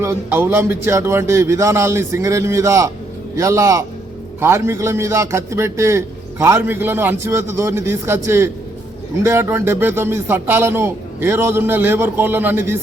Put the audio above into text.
అవలంబించేటువంటి విధానాల్ని సింగరేణి మీద ఇలా కార్మికుల మీద కత్తిపెట్టి కార్మికులను అణచివేత ధోరణి తీసుకొచ్చి ఉండేటువంటి 79 చట్టాలను ఏ రోజు ఉండే లేబర్ కోడ్లను అన్ని.